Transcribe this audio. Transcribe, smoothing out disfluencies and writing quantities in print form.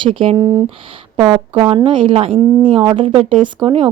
Chicken popcorn ఇలా ఇన్ని order పెట్టేసుకొని.